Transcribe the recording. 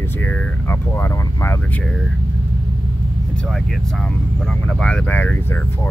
Here, I'll pull out on my other chair until I get some, but I'm gonna buy the batteries. They're 4.